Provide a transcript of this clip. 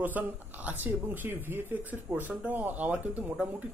Portion আছে এবং সেই ভিএফএক্স এর পোর্শনটাও আমার কিন্তু মোটামুটি।